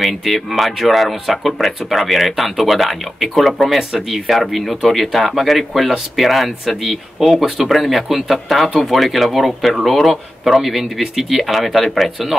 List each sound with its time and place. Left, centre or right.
0.0 s speech: centre